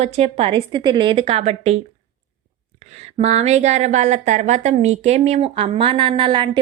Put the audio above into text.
వచ్చే పరిస్థితి లేదు కాబట్టి మామయ్య గారు వాళ్ళ తర్వాత మీకే మేము అమ్మా నాన్న లాంటి.